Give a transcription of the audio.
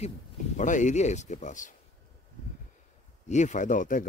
बड़ा एरिया है इसके पास, ये फ़ायदा होता है।